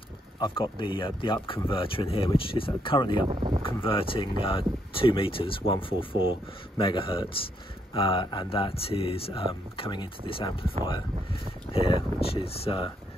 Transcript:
I've got the upconverter in here, which is currently up converting 2 meters, 144 megahertz, and that is coming into this amplifier here, which is